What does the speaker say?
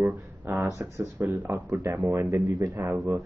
successful output demo, and then we will have